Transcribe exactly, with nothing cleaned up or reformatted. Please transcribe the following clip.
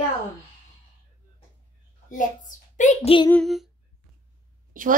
Ja. Let's begin. Ich wollte